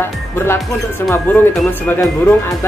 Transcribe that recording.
Berlaku untuk semua burung ya teman. Sebagian burung ada